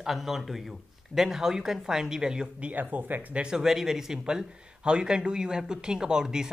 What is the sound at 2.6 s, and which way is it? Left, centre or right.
Speech, right.